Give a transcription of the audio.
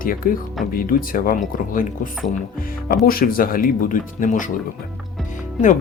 Яких обійдуться вам у кругленьку суму, або ж і взагалі будуть неможливими. Не.